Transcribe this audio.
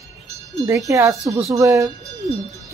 देखिए आज सुबह सुबह।